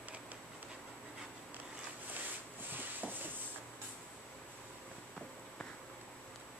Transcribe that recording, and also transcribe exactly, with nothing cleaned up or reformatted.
(no speech)